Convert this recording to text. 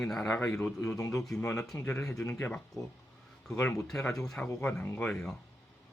나라가 요 정도 규모는 통제를 해주는 게 맞고 그걸 못 해가지고 사고가 난 거예요.